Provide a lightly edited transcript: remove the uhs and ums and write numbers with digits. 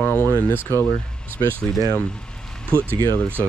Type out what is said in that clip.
Find one in this color, especially damn put together. So.